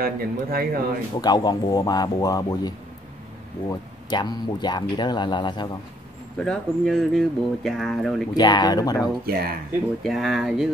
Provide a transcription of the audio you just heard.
Nhìn mới thấy thôi. Của cậu còn bùa mà bùa gì? Bùa chậm, bùa chàm gì đó là sao con? Cái đó cũng như bùa chà đồ này kia. Bùa chà đúng rồi, đúng rồi. Chà. Bùa chà với.